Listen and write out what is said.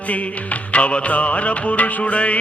అవతార పురుషుడై.